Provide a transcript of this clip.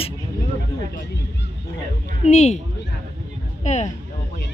นี่ เออ